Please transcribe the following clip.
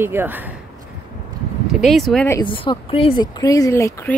You go. Today's weather is so crazy, crazy, like crazy.